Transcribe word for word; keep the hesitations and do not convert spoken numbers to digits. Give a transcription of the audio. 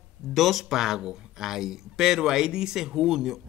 Dos pagos ahí, pero ahí dice junio.